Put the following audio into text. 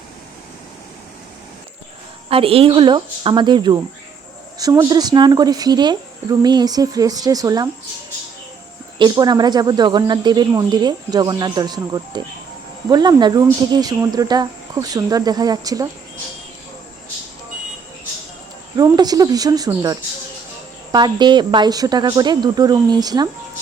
আর এই হলো আমাদের রুম। সমুদ্রে স্নান করে ফিরে রুমে এসে ফ্রেশ ট্রেশ হলাম। এরপর আমরা যাব জগন্নাথ দেবের মন্দিরে জগন্নাথ দর্শন করতে। বললাম না, রুম থেকে সমুদ্রটা খুব সুন্দর দেখা যাচ্ছিল। রুমটা ছিল ভীষণ সুন্দর। পার ডে 2200 টাকা করে দুটো রুম নিয়েছিলাম।